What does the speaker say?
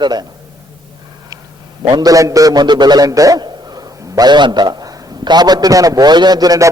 ఆయన. మందులంటే, మందు బిళ్ళలంటే భయం అంట. కాబట్టి నేను భోజనం తినేటప్పుడు.